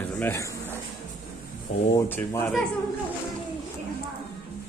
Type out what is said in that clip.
Oh, ce mare! Stai să mâncăm.